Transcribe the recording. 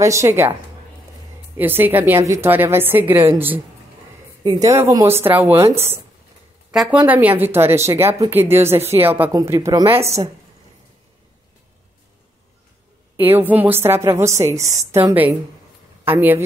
Vai chegar. Eu sei que a minha vitória vai ser grande. Então eu vou mostrar o antes, para quando a minha vitória chegar, porque Deus é fiel para cumprir promessa, eu vou mostrar para vocês também a minha